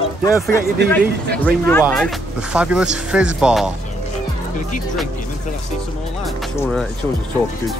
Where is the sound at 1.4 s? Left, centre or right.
Centre.